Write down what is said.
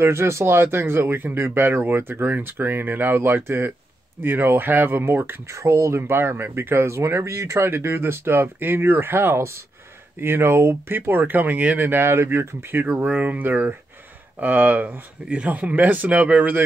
There's just a lot of things that we can do better with the green screen, and I would like to, you know, have a more controlled environment, because whenever you try to do this stuff in your house, you know, people are coming in and out of your computer room. They're, you know, messing up everything.